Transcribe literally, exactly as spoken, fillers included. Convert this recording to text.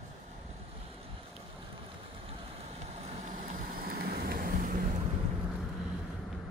(no speech)